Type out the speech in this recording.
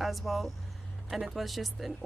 As well, and it was just an